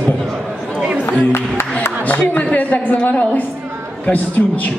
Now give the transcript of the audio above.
И Чем это я так заморалась? Костюмчик.